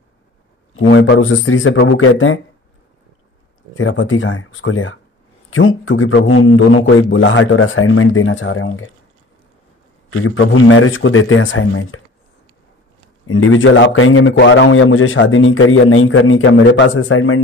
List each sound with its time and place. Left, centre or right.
0.7 s a man's voice: left
3.7 s a man's voice: left
10.2 s a man's voice: left
13.3 s a man's voice: left